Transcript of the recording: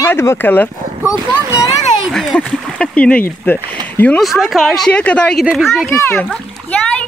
Hadi bakalım. Popom yere değdi. Yine gitti. Yunus'la karşıya kadar gidebilecek misin? Ya.